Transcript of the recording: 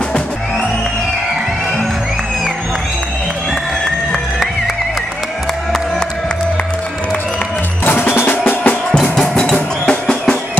(no speech)